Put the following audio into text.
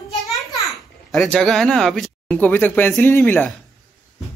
अरे जगह है ना, अभी तुमको अभी तक पेंसिल ही नहीं मिला।